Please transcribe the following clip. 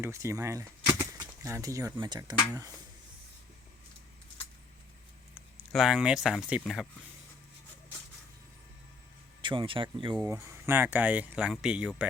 ดูสีไม้เลย น้ำที่หยดมาจากตรงนี้เนาะ รางเมตร30นะครับ ช่วงชักอยู่หน้าไกลหลังปีกอยู่